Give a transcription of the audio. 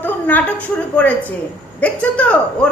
নতুন নাটক শুরু করেছে, দেখছো তো? ওর।